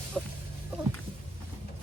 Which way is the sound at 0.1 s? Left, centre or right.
Centre.